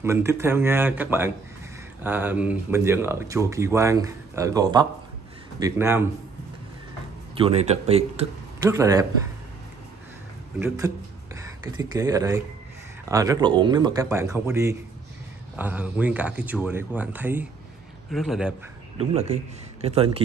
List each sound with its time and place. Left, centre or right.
0.0 s speech: centre
7.3 s a man's voice: centre
11.3 s speech: centre
18.9 s speech: centre